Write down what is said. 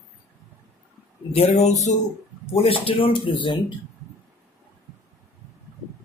There are also cholesterol present.